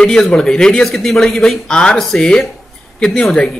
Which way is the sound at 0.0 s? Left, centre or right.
Centre.